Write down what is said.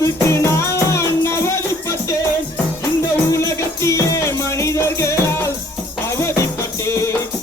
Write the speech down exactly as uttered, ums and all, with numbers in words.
நான் அவதிப்பட்டேன். இந்த உலகத்திலே மனிதர்களால் அவதிப்பட்டேன்.